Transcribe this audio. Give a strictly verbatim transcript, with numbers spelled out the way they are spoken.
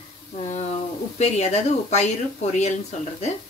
உப்பேரி, அதாவது பயிறு பொரியல்னு சொல்கிறது.